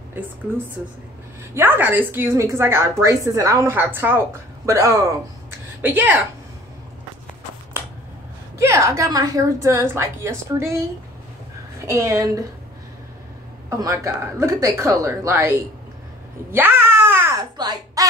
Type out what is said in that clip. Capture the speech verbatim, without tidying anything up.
Exclusive. Y'all gotta excuse me because I got braces and I don't know how to talk. But um, but yeah. Yeah, I got my hair done like yesterday. And oh my God, look at that color. Like, yes! Like,